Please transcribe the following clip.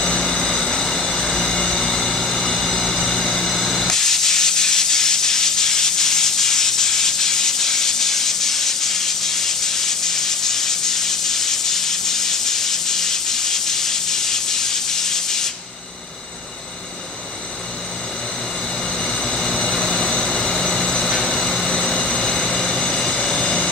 (no speech)